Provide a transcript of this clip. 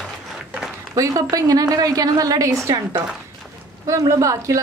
അപ്പോൾ ഈ കപ്പ ഇങ്ങനെ തന്നെ കഴിക്കാനും നല്ല ടേസ്റ്റാണ് കേട്ടോ. അപ്പോൾ നമ്മൾ ബാക്കിയുള്ള